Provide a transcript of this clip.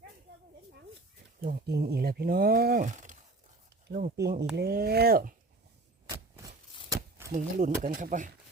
ลงติงอีกแล้วพี่น้อง ลงติงอีกแล้ว มึงมาลุ้นกันครับว่า